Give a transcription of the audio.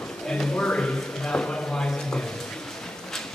And worry about what lies ahead.